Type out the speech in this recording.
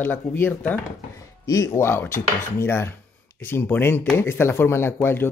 La cubierta y wow, chicos, mirar, es imponente. Esta es la forma en la cual yo